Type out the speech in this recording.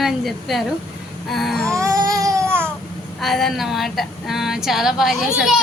అని చెప్పారు. అదన్నమాట. చాలా బాగా చేశారు.